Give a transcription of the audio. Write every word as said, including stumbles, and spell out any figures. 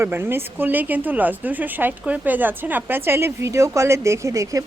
করবেন, মিস করলেই কিন্তু লস। দুশো ষাট করে পেয়ে যাচ্ছেন। আপনারা চাইলে ভিডিও কলে দেখে দেখে।